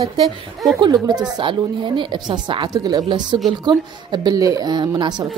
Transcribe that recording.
ወኩሉ እግሉ ትሰአሉኒ ሄኒ እብ ሰሰዓቱ እግል እብለሱ እግልኩም እብሊ ሙናሰበት።